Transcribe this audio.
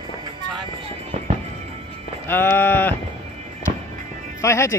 What time is it? If I had to